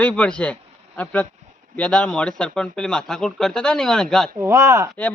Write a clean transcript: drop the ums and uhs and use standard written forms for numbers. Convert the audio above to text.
કરવી પડશે. અને પેલા બે દાડા મોડે સરપંચ પેલી માથાકૂટ કરતા હતા ને એવાના ઘાત. વાહ. એ.